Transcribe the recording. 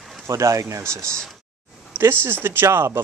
for diagnosis. This is the job of